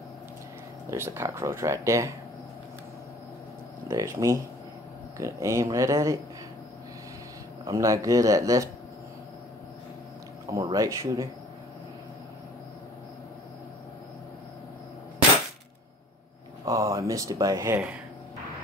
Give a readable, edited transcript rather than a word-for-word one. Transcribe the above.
There's a cockroach right there. There's me. Gonna aim right at it. I'm not good at left. I'm a right shooter. Oh, I missed it by a hair.